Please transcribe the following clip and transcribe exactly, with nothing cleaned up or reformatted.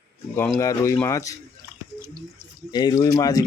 গঙ্গার রুই মাছ। এই রুই মাছ।